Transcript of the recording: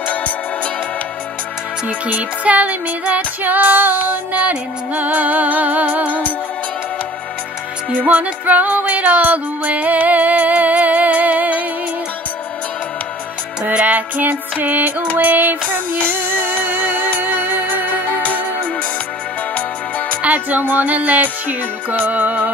You keep telling me that you're not in love. You wanna throw it all away, but I can't stay away from you. I don't wanna let you go.